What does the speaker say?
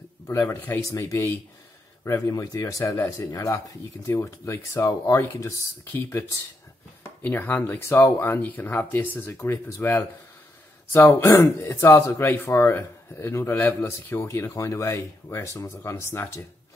Whatever the case may be, whatever you might do yourself, let it sit in your lap, you can do it like so, or you can just keep it in your hand like so, and you can have this as a grip as well. So it's also great for another level of security in a kind of way where someone's not going to snatch it.